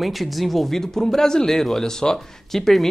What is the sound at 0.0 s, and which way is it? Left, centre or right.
Speech, centre.